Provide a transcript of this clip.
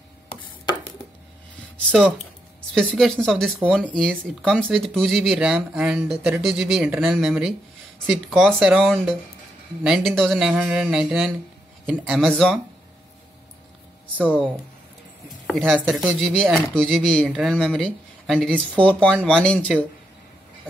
So specifications of this phone is it comes with 2 GB RAM and 32 GB internal memory. So it costs around 19,999 in Amazon. So it has 32 GB and 2 GB internal memory, and it is 4.1 inch.